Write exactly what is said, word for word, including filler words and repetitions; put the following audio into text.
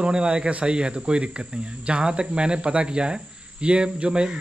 होने लायक है, सही है, तो कोई दिक्कत नहीं है। जहाँ तक मैंने पता किया है, ये जो मैं।